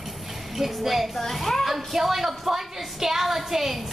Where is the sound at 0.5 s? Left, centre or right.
Centre.